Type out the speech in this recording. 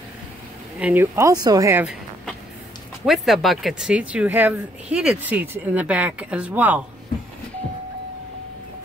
And you also have, with the bucket seats, you have heated seats in the back as well.